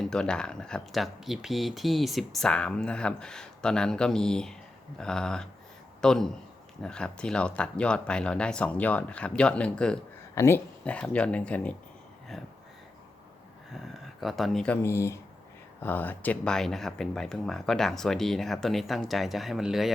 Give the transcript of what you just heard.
เป็นตัวด่างนะครับ จาก EP ที่ 13 นะครับ ตอนนั้นก็มี ต้นนะครับที่เราตัดยอดไปเราได้ 2 ยอดนะครับ ยอดหนึ่งคืออันนี้นะครับ ยอดหนึ่งคืออันนี้นะครับ ก็ตอนนี้ก็มี7ใบนะครับ เป็นใบเพิ่งมาก็ด่างสวยดีนะครับตัวนี้ตั้งใจจะให้มันเลื้อย